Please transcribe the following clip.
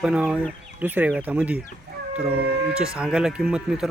पण दुसऱ्या व्यतामध्ये आहे. तर हिचे सांगायला किंमत मित्रांनो.